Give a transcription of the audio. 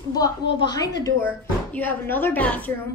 But behind the door, you have another bathroom.